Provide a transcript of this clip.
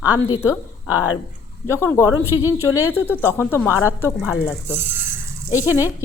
আম দিত। আর যখন গরম সিজন চলে যেত তো তখন তো মারাত্মক ভাল লাগতো। এইখানে।